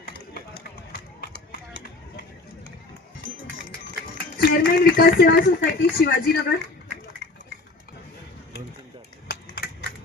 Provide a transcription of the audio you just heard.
Chairman, Vikas Seva society, Shivajinagar.